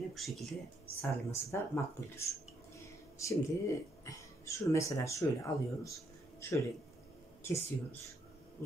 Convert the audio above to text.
Bu şekilde sarılması da makbuldür. Şimdi şunu mesela şöyle alıyoruz. Şöyle kesiyoruz.